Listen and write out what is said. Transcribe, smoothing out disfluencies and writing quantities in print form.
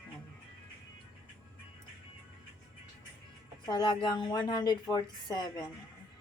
Yan. Sa halagang 147.